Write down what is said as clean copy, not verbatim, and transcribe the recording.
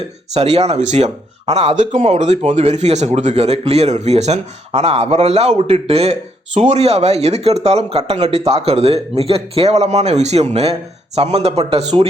சரியான விஷயம். ஆனால் அதுக்கும் அவர் வந்து இப்போ வந்து வெரிஃபிகேஷன் கொடுத்துருக்காரு, கிளியர் வெரிஃபிகேஷன். ஆனால் அவரெல்லாம் விட்டுட்டு சூர்யாவை எதுக்கெடுத்தாலும் கட்டம் கட்டி தாக்குறது மிக கேவலமான விஷயம்னு சம்பந்தப்பட்ட சூர்யா.